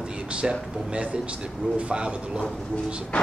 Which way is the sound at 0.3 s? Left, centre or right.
Right.